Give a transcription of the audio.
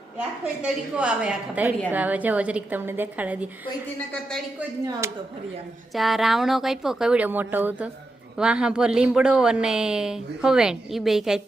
આખો તડીકો આવે આખા તડકો આવે. જવો જરીક તમને દેખાડે દી. કોઈ દી નકર તડીકો જ ન આવતો ફરિયામાં. ચા રાવણો કાપ્યો, કવડ્યો મોટો હતો. વાહા પર લીમડો અને હવેણ ઈ બે કાપ્યો.